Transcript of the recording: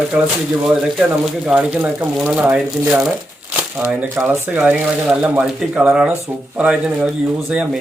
കളേഴ്സിലേക്ക് പോകുക. ഇതൊക്കെ നമുക്ക് കാണിക്കുന്നതൊക്കെ മൂന്നെണ്ണം 1000-ന്റെ ആണ്. അതിന്റെ കളേഴ്സ് കാര്യങ്ങളൊക്കെ നല്ല മൾട്ടി കളറാണ്. സൂപ്പറായിട്ട് നിങ്ങൾക്ക് യൂസ് ചെയ്യാം.